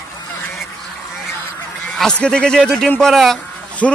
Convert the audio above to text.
আজকে থেকে যেহেতু ডিম পাড়া শুরু।